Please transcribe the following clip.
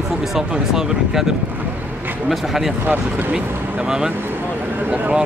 فوق اصابته اصابه بالكادر. المشفى حاليا خارج الخدمة تماما. الاضرار.